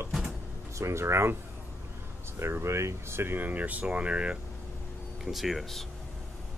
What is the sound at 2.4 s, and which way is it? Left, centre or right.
Speech, right.